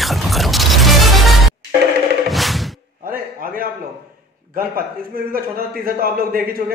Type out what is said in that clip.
खत्म करो। अरे आगे आप लोग गणपत, इस मूवी का छोटा सा टीजर तो आप लोग देख ही चुके।